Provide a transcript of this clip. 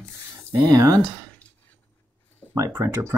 And my printer.